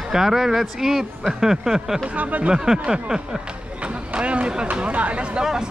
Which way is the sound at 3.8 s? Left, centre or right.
Right.